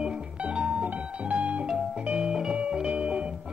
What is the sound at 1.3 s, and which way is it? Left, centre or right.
Music, right.